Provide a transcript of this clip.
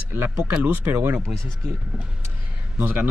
La poca luz, pero bueno, pues es que nos ganó.